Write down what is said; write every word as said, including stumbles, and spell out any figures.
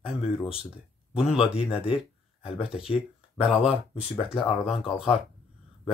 Ən böyük ruzisidir. Bununla deyir nədir? Əlbəttə ki, bəlalar, müsibətlər aradan qalxar.